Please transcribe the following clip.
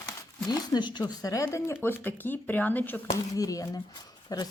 Дійсно, що всередині ось такий пряничок від Вірени. Зараз.